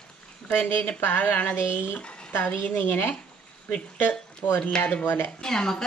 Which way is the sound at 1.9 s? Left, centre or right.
Left.